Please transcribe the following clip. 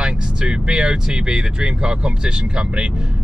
Thanks to BOTB, the Dream Car Competition Company.